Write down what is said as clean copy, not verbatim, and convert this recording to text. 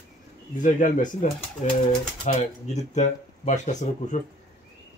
Bize gelmesin de hani gidip de başkasının kuşu.